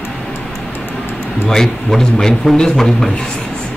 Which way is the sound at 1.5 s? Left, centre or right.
Centre.